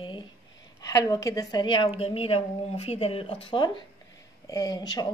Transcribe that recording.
حلوة كده سريعة وجميلة ومفيدة للأطفال. ان شاء.